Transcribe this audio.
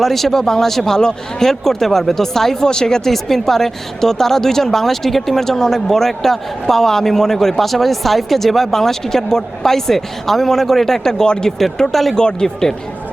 হিসেবেও বাংলাদেশে ভালো হেল্প করতে পারবে। তো সাইফও সেক্ষেত্রে স্পিন পারে। তো তারা দুইজন বাংলাদেশ ক্রিকেট টিমের জন্য অনেক বড় একটা পাওয়া আমি মনে করি। পাশাপাশি সাইফকে যেভাবে বাংলাদেশ ক্রিকেট বোর্ড পাইছে, আমি মনে করি এটা একটা god gifted, totally god gifted.